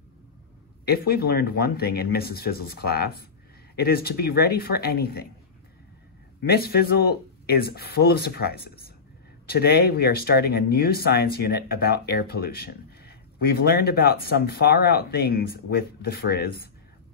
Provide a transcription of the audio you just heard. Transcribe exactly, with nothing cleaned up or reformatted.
If we've learned one thing in Missus Fizzle's class, it is to be ready for anything. Miss Fizzle is full of surprises. Today, we are starting a new science unit about air pollution. We've learned about some far out things with the Frizz.